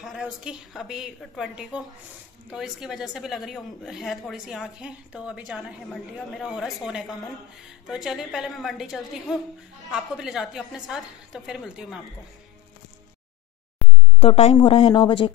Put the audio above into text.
आ रहा है उसकी अभी 20 को, तो इसकी वजह से भी लग रही है थोड़ी सी आंखें। तो अभी जाना है मंडी और मेरा हो रहा है सोने का मन, तो चलिए पहले मैं मंडी चलती हूँ, आपको भी ले जाती हूँ अपने साथ, तो फिर मिलती हूँ मैं आपको। तो टाइम हो रहा है 9 बजे।